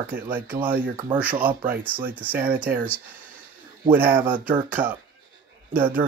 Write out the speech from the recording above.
Like a lot of your commercial uprights, like the Sanitaires, would have a dirt cup. The dirt